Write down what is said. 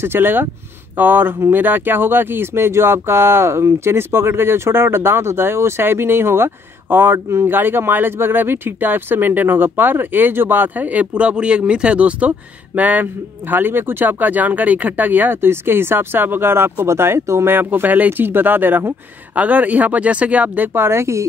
से चलेगा। और मेरा क्या होगा कि इसमें जो आपका चेन स्प्रॉकेट का जो छोटा छोटा दांत होता है वो सही भी नहीं होगा और गाड़ी का माइलेज वगैरह भी ठीक टाइप से मेंटेन होगा। पर ये जो बात है ये पूरा पूरी एक मिथ है दोस्तों। मैं हाल ही में कुछ आपका जानकारी इकट्ठा किया है, तो इसके हिसाब से आप अगर आपको बताएं तो मैं आपको पहले एक चीज़ बता दे रहा हूँ। अगर यहाँ पर जैसे कि आप देख पा रहे हैं कि